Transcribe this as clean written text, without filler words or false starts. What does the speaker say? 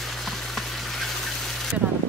해결하는.